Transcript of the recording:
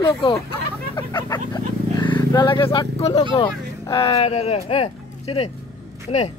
Sakkuluko. Nalagi sakkuluko. Ada, ada. Sini. Ini.